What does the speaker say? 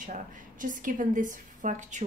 Just given this fluctuation.